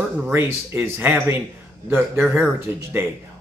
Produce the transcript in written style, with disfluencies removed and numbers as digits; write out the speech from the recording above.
Certain race is having their Heritage Day.